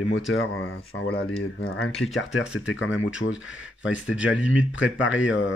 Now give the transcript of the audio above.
Moteurs. Enfin voilà, rien que les carters, c'était quand même autre chose. Enfin, ils s'étaient déjà limite préparés.